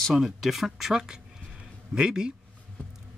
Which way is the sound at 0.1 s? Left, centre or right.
Centre.